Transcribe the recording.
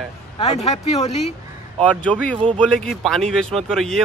And happy Holi. और जो भी वो बोले कि पानी वेस्ट मत करो, ये।